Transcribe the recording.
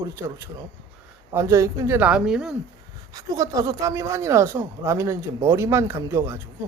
보리자루처럼 앉아 있고, 이제 라미는 학교 갔다 와서 땀이 많이 나서 라미는 이제 머리만 감겨가지고.